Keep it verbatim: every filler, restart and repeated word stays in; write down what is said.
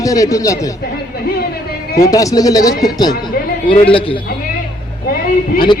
ते रेटून जाते. खोटं असलं की लगेच फुटतंय ओरडलं की. आणि.